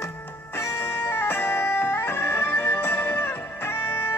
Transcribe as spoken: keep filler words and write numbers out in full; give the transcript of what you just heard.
(no speech)